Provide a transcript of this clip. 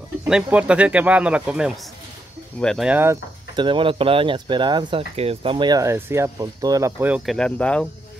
No importa si es quemada, no la comemos. Bueno, ya tenemos las palabras de doña Esperanza, que está muy agradecida por todo el apoyo que le han dado.